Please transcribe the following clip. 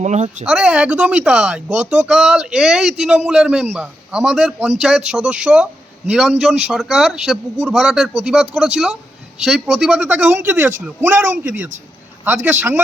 মনে হচ্ছে? আরে একদমই তাই। গতকাল এই তৃণমূলের মেম্বার, আমাদের পঞ্চায়েত সদস্য নিরঞ্জন সরকার, সে পুকুর ভরাটের প্রতিবাদ করেছিল, সেই প্রতিবাদে তাকে হুমকি দিয়েছিল, খুনের হুমকি দিয়েছে। আজকে সাংবাদিক।